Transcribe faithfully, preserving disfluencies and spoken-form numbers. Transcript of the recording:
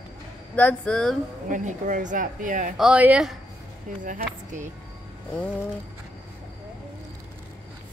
That's him. When he grows up, yeah. Oh yeah. He's a husky. Oh.